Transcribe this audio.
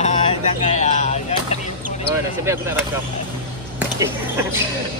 Jangan ya. Jangan cari info ni. Oh, nasib baik aku tak rakam.